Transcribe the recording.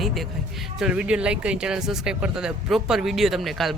નહીં દેખાય. ચલો, વિડીયો લાઈક કરીને ચેનલ સબસ્ક્રાઈબ કરતા પ્રોપર વિડીયો તમને કાલ.